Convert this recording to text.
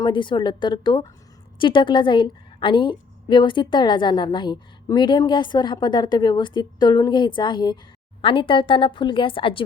मध्ये सोडलं तर तो चिटकला जाईल आणि व्यवस्थित तळला जाणार नाही. मीडियम गॅसवर हा पदार्थ व्यवस्थित तळून घ्यायचा आहे आणि तळताना फुल गॅस अजिबात.